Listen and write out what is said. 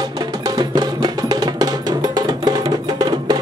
(no speech)